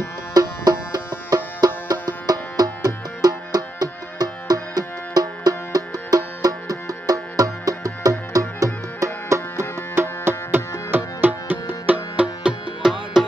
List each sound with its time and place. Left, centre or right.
0.3 s music: right
9.0 s music: right
10.9 s music: right
12.4 s music: centre